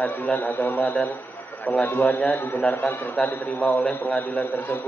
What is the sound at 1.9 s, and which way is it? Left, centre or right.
A man's voice, left.